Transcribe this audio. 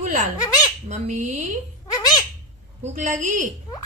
बुला लो। मम्मी भूख लगी?